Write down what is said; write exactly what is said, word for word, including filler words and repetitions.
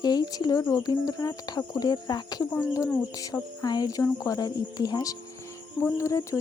এই ছিল রবীন্দ্রনাথ ঠাকুরের রাখি বন্ধন উৎসব আয়োজন করার ইতিহাস। বন্ধুরা।